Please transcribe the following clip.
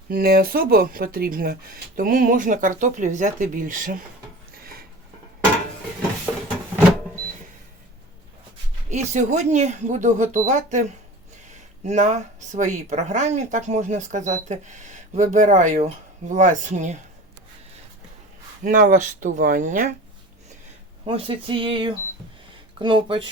Не особо потрібна, тому можна картоплі взяти більше. І сьогодні буду готувати на своїй програмі, так можна сказати. Вибираю власні налаштування ось цією кнопочкою.